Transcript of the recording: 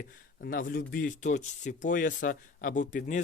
В будь-якій точці пояса або під низом.